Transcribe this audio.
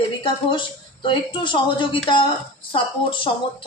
দেবিকা ঘোষ। তো একটু সহযোগিতা, সাপোর্ট, সমর্থন।